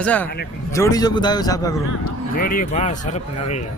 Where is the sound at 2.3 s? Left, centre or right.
Left.